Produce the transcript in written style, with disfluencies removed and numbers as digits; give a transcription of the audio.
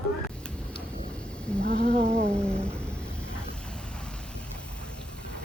Wow.